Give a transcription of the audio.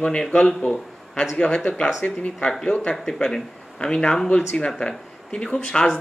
জীবনের গল্প। আজকে হয়তো ক্লাসে তিনি থাকলেও থাকতে পারেন, আমি নাম বলছি না তার। তিনি খুব সাজ।